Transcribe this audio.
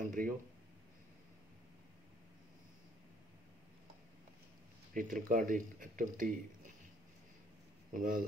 Embryo. Fetal cardiac activity was